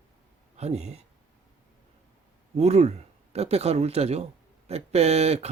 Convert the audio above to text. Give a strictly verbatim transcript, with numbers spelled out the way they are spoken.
하니, 울을 빽빽한 울자죠. 빽빽한.